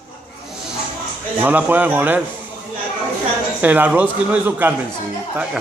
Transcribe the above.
No la pueden oler. El arroz que no hizo Carmencita.